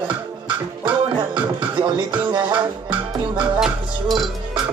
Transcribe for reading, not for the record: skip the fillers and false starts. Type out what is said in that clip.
Oh, now the only thing I have in my life is you.